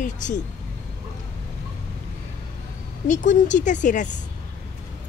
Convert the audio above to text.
மகிழ்ச்சி. நிகுஞ்சித சிரஸ்.